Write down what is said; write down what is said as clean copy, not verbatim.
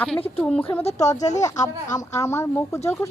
আপনি কি একটু মুখের মধ্যে টর্চ জ্বালিয়ে আমার মুখ উজ্জ্বল।